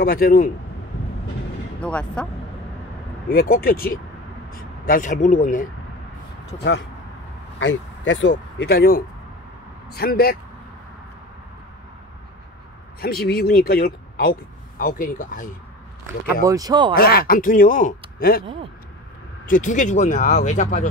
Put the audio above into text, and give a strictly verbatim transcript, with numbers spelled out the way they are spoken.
봤을 때는 녹았어? 왜 꺾였지? 나도 잘 모르겠네. 줘봐. 자, 아니 됐어. 일단요, 삼백삼십이 구니까 열아홉 개, 아홉 개니까 아이 몇 개야? 아, 뭘 쉬어. 아니, 아, 암튼요. 예? 네. 저 두 개 죽었네. 아, 왜 자빠졌?